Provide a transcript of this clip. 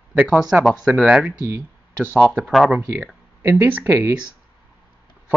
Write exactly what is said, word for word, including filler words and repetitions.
the concept of similarity to solve the problem here. In this case, for